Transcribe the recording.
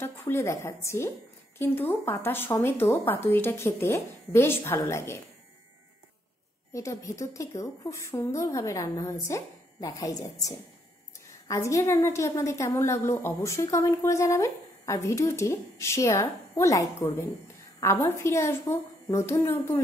খুলে দেখাচ্ছি, কিন্তু পাতা সমেত পাতুরিটা খেতে বেশ ভালো লাগে। এটা ভেতর থেকেও খুব সুন্দরভাবে রান্না হয়েছে, দেখাই যাচ্ছে। আজকের রান্নাটি আপনাদের কেমন লাগলো অবশ্যই কমেন্ট করে জানাবেন, আর ভিডিওটি শেয়ার ও লাইক করবেন। আবার ফিরে আসবো নতুন নতুন।